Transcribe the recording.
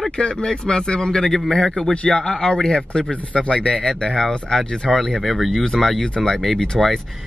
Cut Max myself. I'm gonna give him a haircut, which y'all, I already have clippers and stuff like that at the house. I just hardly have ever used them. I used them like maybe twice.